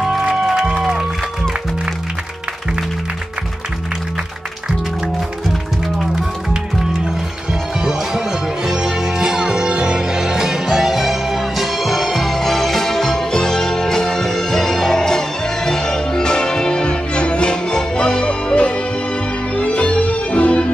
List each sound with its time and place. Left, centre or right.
0.0 s music: centre
7.8 s music: centre; by 20.6 s left